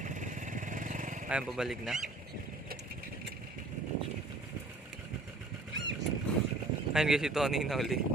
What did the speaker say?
Ayan, pabalik na. Ayun guys, ito kanina uli.